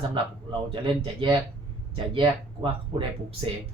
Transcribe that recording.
สำหรับเราจะเล่นจะแยกว่าผู้ใดปลุกเสก